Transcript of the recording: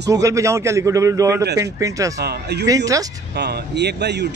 Google पे जाऊँ, क्या लिखो? W dot Pinterest. हाँ, पिंटरेस्ट। हाँ, एक बार।